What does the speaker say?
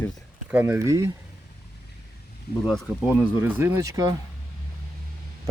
Тканеві. Будь ласка, понизу резиночка.